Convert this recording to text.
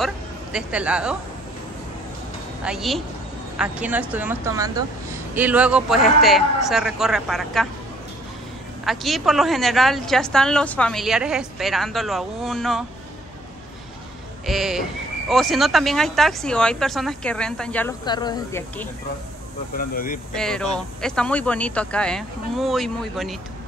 De este lado, allí, aquí nos estuvimos tomando y luego pues se recorre para acá. Aquí por lo general ya están los familiares esperándolo a uno. O si no, también hay taxi o hay personas que rentan ya los carros desde aquí. Pero está muy bonito acá, ¿eh? Muy, muy bonito.